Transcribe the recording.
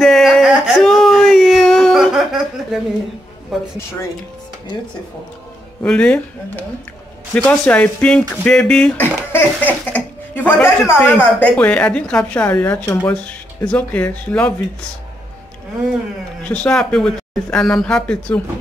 Birthday to you. Let me put tree. It's beautiful. Really? Mm-hmm. Because you are a pink baby. You forget my bed. Wait, I didn't capture her reaction, but it's okay. She loved it. She's so happy with it, and I'm happy too.